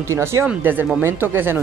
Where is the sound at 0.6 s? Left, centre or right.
Right.